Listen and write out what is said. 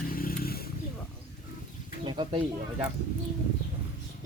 แม่เขาตีเอาไปจัก